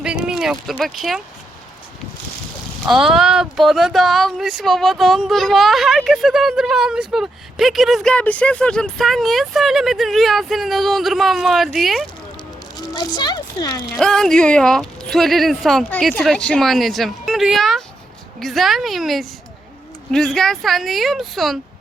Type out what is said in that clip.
Benim yine yoktur bakayım. Aa, bana da almış baba dondurma. Herkese dondurma almış baba. Peki Rüzgar, bir şey soracağım. Sen niye söylemedin Rüya senin de dondurman var diye? Açar mısın anne? Aa, diyor ya. Söyler insan. Getir açayım anneciğim. Rüya güzel miymiş? Rüzgar, sen de yiyor musun?